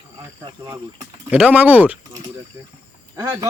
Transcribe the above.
আরেকটা আছে মাগুর। এটাও মাগুর? মাগুর আছে। হ্যাঁ।